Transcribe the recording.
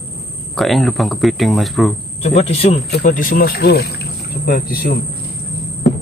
Kayaknya lubang kepiting Mas Bro. Coba di zoom, coba di zoom Mas Bro. Coba di zoom.